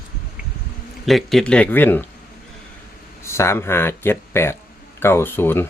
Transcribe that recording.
เลขติดเลขวิน 35 78 90